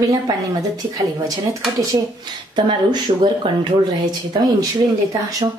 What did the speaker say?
પાનની મદદથી ખાલી વજન જ ઘટે છે, તમારું શુગર કંટ્રોલ રહે છે. તમે ઇન્સ્યુલિન લેતા હશો.